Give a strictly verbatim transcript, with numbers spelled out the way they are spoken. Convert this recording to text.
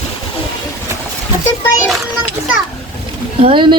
Ate, pahiram ng isa. Ay, may